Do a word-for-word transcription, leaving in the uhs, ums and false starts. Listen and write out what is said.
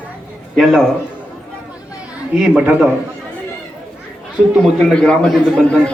ಎಲ್ಲ ಈ ಮಠದ ಸುತ್ತಮುತ್ತಲಿನ ಗ್ರಾಮದಿಂದ ಬಂದಂಥ.